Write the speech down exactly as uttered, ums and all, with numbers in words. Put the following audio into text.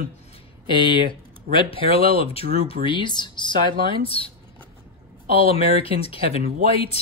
A red parallel of Drew Brees, sidelines. All-Americans Kevin White.